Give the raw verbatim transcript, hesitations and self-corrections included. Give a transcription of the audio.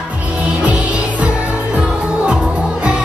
Trimis în lume.